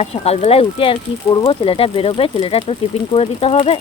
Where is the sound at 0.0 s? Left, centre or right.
Left.